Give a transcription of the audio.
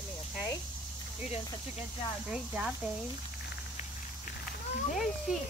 Me, okay? You're doing such a good job. Great job, babe. There she